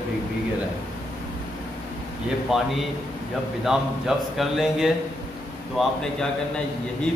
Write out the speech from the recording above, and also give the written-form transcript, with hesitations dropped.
भीगे रहे। ये पानी जब बादाम जब्स कर लेंगे तो आपने क्या करना है, यही।